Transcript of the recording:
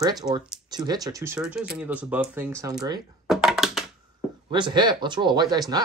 Crit or 2 hits or 2 surges. Any of those above things sound great. Well, there's a hit. Let's roll a white dice not